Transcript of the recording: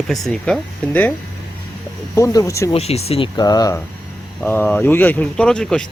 했으니까. 근데 본드를 붙인 곳이 있으니까 여기가 결국 떨어질 것이다.